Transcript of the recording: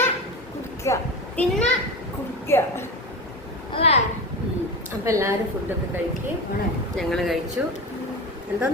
കുടിക്കുക, തിന്ന, കുടിക്കുക, അല്ലേ? അപ്പം എല്ലാവരും ഫുഡൊക്കെ കഴിക്കുക. ഞങ്ങൾ കഴിച്ചു. എന്താ?